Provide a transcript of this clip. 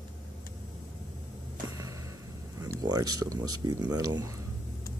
That black stuff must be the metal.